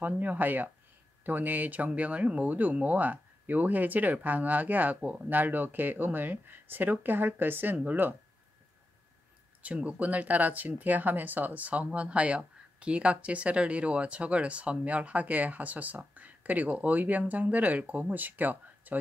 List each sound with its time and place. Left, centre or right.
0.0 s speech: right
9.6 s speech: right